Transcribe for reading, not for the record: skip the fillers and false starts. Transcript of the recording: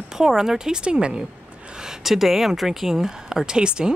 Pour on their tasting menu. Today I'm drinking or tasting.